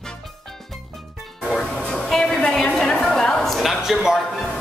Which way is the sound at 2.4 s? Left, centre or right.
Centre.